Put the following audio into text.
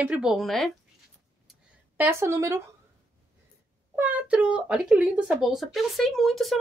Sempre bom, né? Peça número 4. Olha que linda essa bolsa. Pensei muito se eu